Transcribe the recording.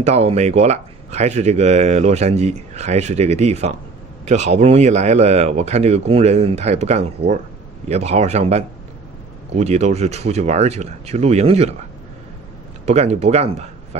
到美国了，还是这个洛杉矶，还是这个地方。这好不容易来了，我看这个工人他也不干活，也不好好上班，估计都是出去玩去了，去露营去了吧。不干就不干吧，反。